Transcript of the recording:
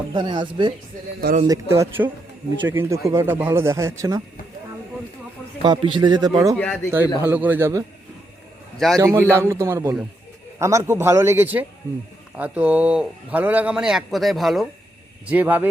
সাবধানে আসবে, কারণ দেখতে পাচ্ছ নিচে কিন্তু খুব একটা ভালো দেখা যাচ্ছে না, পা পিছলে যেতে পারো, তাই ভালো করে যাবে। যা কেমন লাগলো তোমার বলো? আমার খুব ভালো লেগেছে। তো ভালো লাগা মানে এক কথায় ভালো, যেভাবে।